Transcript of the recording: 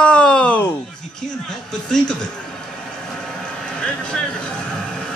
You can't help but think of it.